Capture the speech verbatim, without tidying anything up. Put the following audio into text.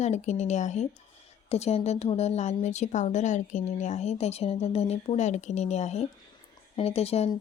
Add केलेली आहे. त्याच्यानंतर थोडं लाल मिरची पावडर ॲड केलेली आहे. त्याच्यानंतर धनेपूड ॲड केलेली आहे आणि त्याच्यानंतर.